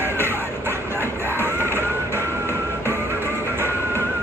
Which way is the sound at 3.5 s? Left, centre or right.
Right.